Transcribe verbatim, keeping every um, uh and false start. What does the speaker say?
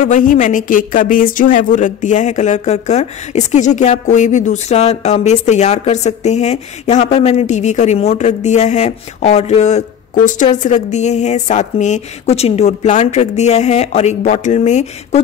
वही मैंने केक का बेस जो है वो रख दिया है कलर कर कर। इसकी जगह आप कोई भी दूसरा बेस तैयार कर सकते हैं। यहाँ पर मैंने टीवी का रिमोट रख दिया है और कोस्टर्स रख दिए हैं, साथ में कुछ इंडोर प्लांट रख दिया है और एक बॉटल में कुछ।